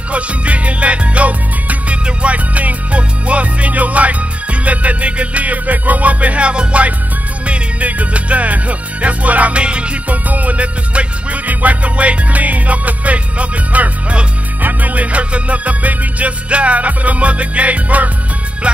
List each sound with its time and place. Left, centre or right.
0.1 s music: right